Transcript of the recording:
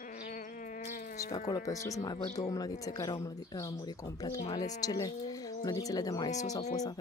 Și pe acolo pe sus mai văd două mlădițe care au murit complet, mai ales mlădițele de mai sus au fost.